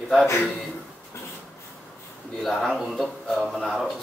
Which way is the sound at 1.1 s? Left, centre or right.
Left.